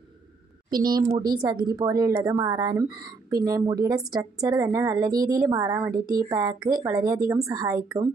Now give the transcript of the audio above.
പിന്നെ ഈ മുടി ചകിരി പോലെയുള്ളത് മാറാനും പിന്നെ മുടിയുടെ സ്ട്രക്ചർ തന്നെ നല്ല രീതിയിൽ മാറാൻ വേണ്ടിയിട്ട് ഈ പാക്ക് വളരെയധികം സഹായിക്കും.